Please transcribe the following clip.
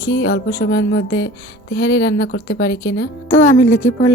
অল্প সময়ের মধ্যে তেহারি রান্না করতে পারি কিনা। তো আমি লেগে পড়লাম।